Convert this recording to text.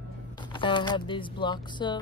Now I have these blocks of